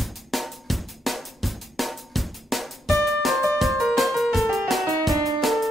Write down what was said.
(no speech)